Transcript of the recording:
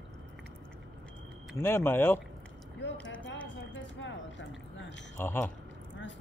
Nema, jel? Yok, a da sam gde spava tamo, znaš. Aha. Ona.